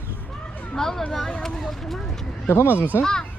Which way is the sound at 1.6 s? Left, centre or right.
Centre.